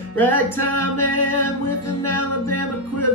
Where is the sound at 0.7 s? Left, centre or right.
Left.